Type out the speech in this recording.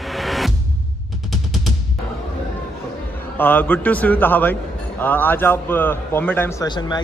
Good to see you Taha भाई। आज आप बॉम्बे टाइम्स फैशन में आए।